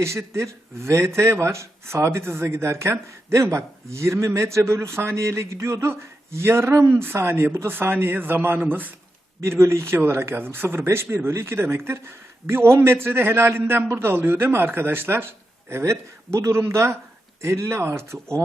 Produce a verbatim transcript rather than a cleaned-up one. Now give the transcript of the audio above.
Eşittir V T var sabit hızla giderken, değil mi? Bak yirmi metre bölü saniye ile gidiyordu. Yarım saniye, bu da saniye zamanımız. bir bölü iki olarak yazdım. sıfır virgül beş bir bölü iki demektir. Bir on metrede helalinden burada alıyor değil mi arkadaşlar? Evet. Bu durumda elli artı on.